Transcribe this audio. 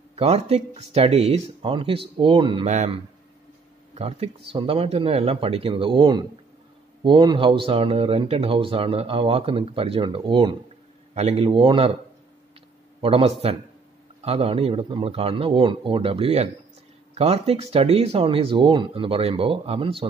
Karthik studies on his own, ma'am. Karthik സ്വന്തമായിട്ട് തന്നെ എല്ലാം പഠിക്കുന്നത്. On, on ഹൗസാണ്, rented ഹൗസാണ്. ആ വാക്ക് നിങ്ങൾക്ക് പരിചയമുണ്ട്. ഓൺ അല്ലെങ്കിൽ ഓണർ, ഉടമസ്ഥൻ. അതാണ് ഇവിടെ നമ്മൾ കാണുന്ന own, OWN. Karthik studies on his own എന്ന് പറയുമ്പോൾ അവൻ.